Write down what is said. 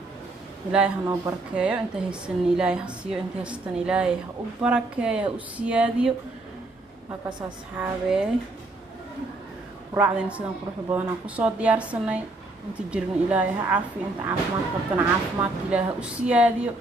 Ilaahay hanoo barakeeyo, inta haysan Ilaahay ha siiyo, inta haysatan Ilaahay ha u barakeeyo, ha u siyaadiyo. Halkaas asxaabee, quraacdayna sidan quruxda badanaan kusoo diyaarsanay. Inta jirna Ilaahay ha caafiyo, inta caafimaad qabtana caafimaadka Ilaahay ha u siyaadiyo.